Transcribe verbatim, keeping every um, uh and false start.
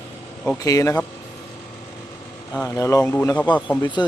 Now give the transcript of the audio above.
โอเคนะครับ อ่าเดี๋ยวลองดูนะครับว่าคอมเพรสเซอร์